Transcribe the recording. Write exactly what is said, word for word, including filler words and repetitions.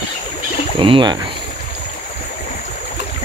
Vamos lá.